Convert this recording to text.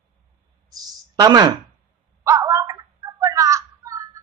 Tama. Wak, kenapa, Pak?